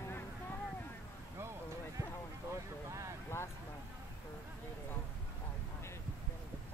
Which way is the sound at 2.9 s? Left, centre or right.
Right.